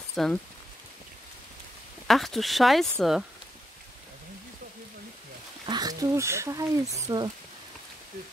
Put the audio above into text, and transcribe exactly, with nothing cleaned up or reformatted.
Denn? Ach du Scheiße. Ach du Scheiße.